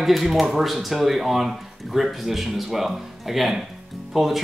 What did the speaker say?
It gives you more versatility on grip position as well. Again, pull the